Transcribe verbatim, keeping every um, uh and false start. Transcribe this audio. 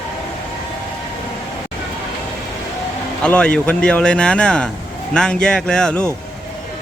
อร่อยอยู่คนเดียวเลยนะน่ะนั่งแยกเลยอะลูก